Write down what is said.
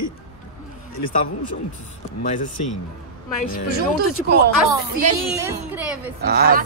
Eles estavam juntos, mas assim. Mas, tipo, junto, tipo, assim. Descreva esse Ah,